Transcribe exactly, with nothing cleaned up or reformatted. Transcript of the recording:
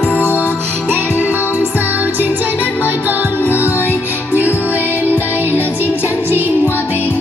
Em mong sao trên trái đất mỗi con người như em đây là chim trắng chim hòa bình.